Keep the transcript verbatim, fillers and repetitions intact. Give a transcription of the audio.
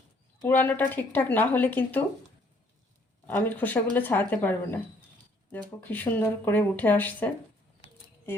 পুরানোটা ঠিকঠাক না হলে কিন্তু আমের খোসাগুলো ছাড়াতে পারবে না। দেখো কি সুন্দর করে উঠে আসছে।